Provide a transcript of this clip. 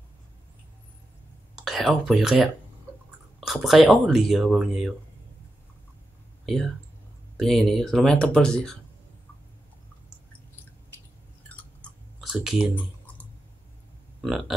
Kayak apa ya, kayak oli ya baunya yo. Ya, punya ini lumayan tebal sih. Segini. Nah,